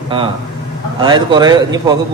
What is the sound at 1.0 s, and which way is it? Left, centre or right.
Speech, centre.